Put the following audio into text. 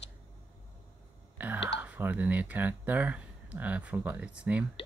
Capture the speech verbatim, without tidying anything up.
Uh, for the new character, I forgot its name.